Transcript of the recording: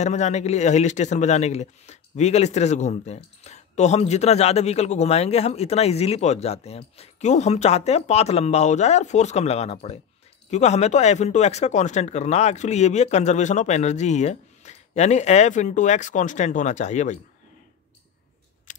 में जाने के लिए, हिल स्टेशन पर जाने के लिए व्हीकल इस तरह से घूमते हैं। तो हम जितना ज़्यादा व्हीकल को घुमाएंगे हम इतना ईजीली पहुंच जाते हैं। क्यों? हम चाहते हैं पाथ लंबा हो जाए और फोर्स कम लगाना पड़े, क्योंकि हमें तो F into x का कांस्टेंट करना, एक्चुअली ये भी एक conservation of energy ही है, यानी F into x constant होना चाहिए भाई।